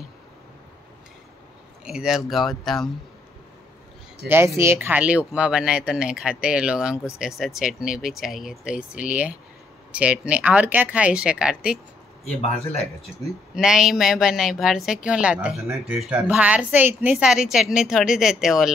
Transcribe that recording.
इधर गौतम। गैस ये खाली उपमा बनाए तो नहीं खाते ये लोग, उसके साथ चटनी भी चाहिए, तो इसीलिए चटनी। और क्या खाई है कार्तिक? ये बाहर से लाएगा चटनी? नहीं, मैं बनाई। बाहर से क्यों लाते? बाहर से नहीं, टेस्ट आ रही। बाहर से इतनी सारी चटनी थोड़ी देते वो।